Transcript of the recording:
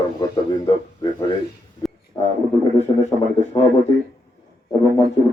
কর্মকর্তাবৃন্দ, referee, football ফেডারেশনের সম্মানিত সভাপতি এবং মঞ্চে।